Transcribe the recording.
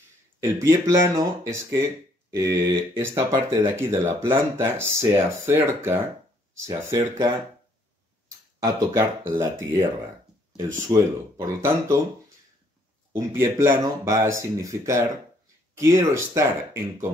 El pie plano es que esta parte de aquí de la planta se acerca a tocar la tierra, el suelo. Por lo tanto, un pie plano va a significar quiero estar en